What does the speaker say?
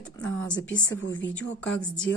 Записываю видео, как сделать.